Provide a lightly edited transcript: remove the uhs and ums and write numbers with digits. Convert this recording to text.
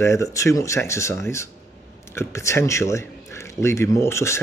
That too much exercise could potentially leave you more susceptible.